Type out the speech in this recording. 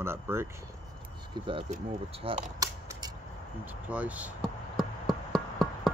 That brick, just give that a bit more of a tap into place.